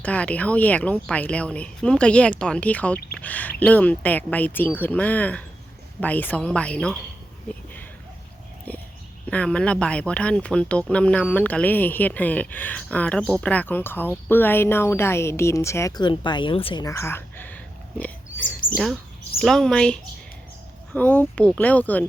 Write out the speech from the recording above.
กล้าที่เฮาแยกลงไปแล้วนี่ มุมก็แยกตอนที่เขา เริ่มแตกใบจริงขึ้นมา ใบสองใบเนาะ นี่ น้ำมันระบายบ่ทันฝนตกนำๆมันก็เลยเฮ็ดให้ ระบบรากของเขาเปื่อยเน่าได้ดินแฉะเกินไปจั่งซี้นะคะ เนี่ย เดี๋ยวลองใหม่ เฮาปลูกเร็วเกิน